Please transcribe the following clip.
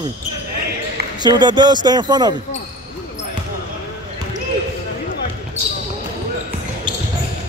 See what that does? Stay in front of you.